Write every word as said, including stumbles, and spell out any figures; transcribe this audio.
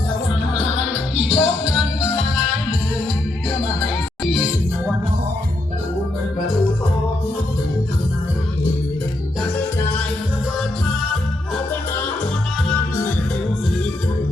พี่พกเงินมาหลายหมื่นเพื่อมาให้พี่สุนวลน้องประตูเงินประตูทองน้องอยู่ทางไหน จะใช้จ่ายเพื่อเปิดทางออกไปหาหัวหน้าแม่ผิวสี